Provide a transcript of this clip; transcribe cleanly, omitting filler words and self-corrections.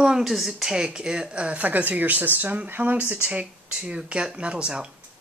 How long does it take, if I go through your system, how long does it take to get metals out?